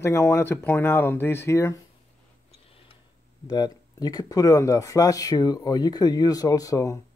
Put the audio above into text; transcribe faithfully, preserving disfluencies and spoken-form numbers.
Thing I wanted to point out on this here, that you could put it on the flat shoe, or you could use also.